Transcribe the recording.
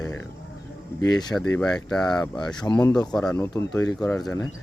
বিয়ে শাদী বা একটা সম্বন্ধ করা, নতুন তৈরি করার জন্য।